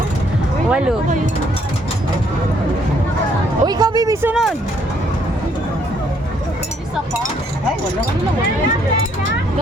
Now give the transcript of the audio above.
Walo. Uy, ikaw, baby, sunod. Isa pa? Ay, wala.